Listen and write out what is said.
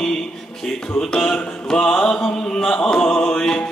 ки ту дар ваҳм наоӣ.